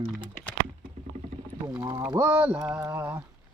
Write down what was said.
Bon, voilà.